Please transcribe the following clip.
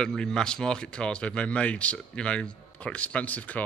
Certainly mass market cars. They've been made, you know, quite expensive cars.